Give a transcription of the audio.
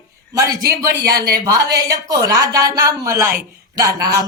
મારી જીભડિયાને ભાવે યકો રાધા નામ મલાઈ. રાધા.